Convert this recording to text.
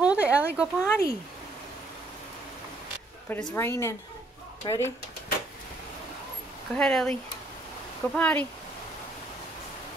Hold it, Ellie. Go potty. But it's raining. Ready? Go ahead, Ellie. Go potty.